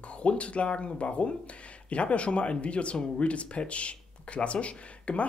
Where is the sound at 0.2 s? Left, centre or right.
Left.